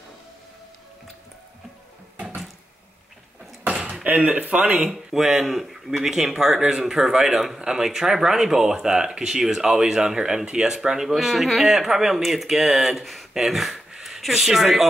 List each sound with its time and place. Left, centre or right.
3.8 s speech: right
5.1 s speech: centre
13.3 s a sound: centre
14.2 s speech: centre